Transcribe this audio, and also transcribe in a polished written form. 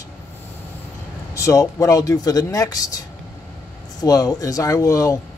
So what I'll do for the next flow is I will